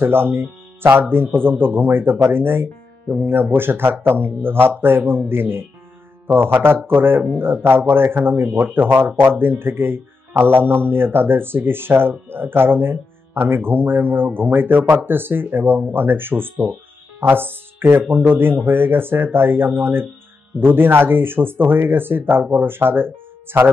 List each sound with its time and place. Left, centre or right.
0.0 s a man's voice: right